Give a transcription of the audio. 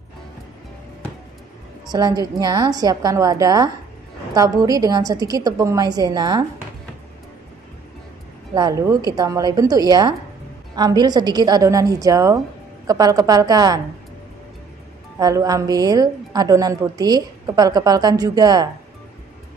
Selanjutnya, siapkan wadah, taburi dengan sedikit tepung maizena. Lalu kita mulai bentuk ya. Ambil sedikit adonan hijau, kepal-kepalkan. Lalu ambil adonan putih, kepal-kepalkan juga.